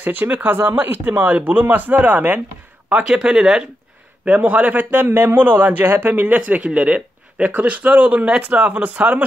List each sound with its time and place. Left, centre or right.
0.0 s a man's voice: right
2.9 s speech: centre
4.3 s a man's voice: right
4.9 s a man's voice: right